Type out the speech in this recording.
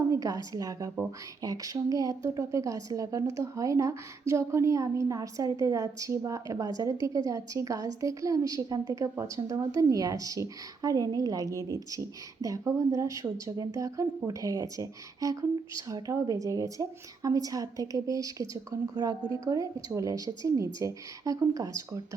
আমি গাছ লাগাবো। একসঙ্গে এত টবে গাছ লাগানো তো হয় না। যখনই আমি নার্সারিতে যাচ্ছি বা বাজারের দিকে যাচ্ছি, গাছ দেখলে আমি সেখান থেকে পছন্দ মতো নিয়ে আসি আর এনেই লাগিয়ে দিচ্ছি। দেখো বন্ধুরা, সূর্য কিন্তু এখন উঠে গেছে, এখন 6টাও বেজে গেছে। আমি ছাদ থেকে বেশ কিছুক্ষণ ঘোরাঘুরি করে চলে এসেছি নিচে, এখন কাজ করতে।